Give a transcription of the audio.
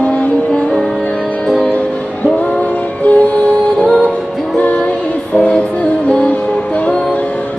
いた僕の大切な人。